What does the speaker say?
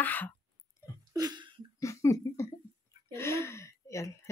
يلا. يلا.